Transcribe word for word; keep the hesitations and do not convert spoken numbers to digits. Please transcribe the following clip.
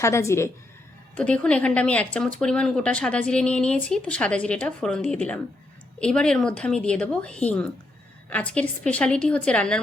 সাদা জিরে। তো দেখুন, এখানটা আমি এক চামচ পরিমাণ গোটা সাদা জিরে নিয়ে নিয়েছি। তো সাদা জিরেটা ফোড়ন দিয়ে দিলাম। এবার এর মধ্যে আমি দিয়ে দেবো হিং। আজকের স্পেশালিটি হচ্ছে রান্নার।